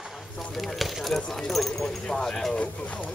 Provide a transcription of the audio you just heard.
That's 6.50.